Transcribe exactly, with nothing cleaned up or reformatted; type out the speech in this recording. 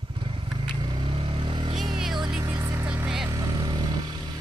ये ओली झील से चलते हैं।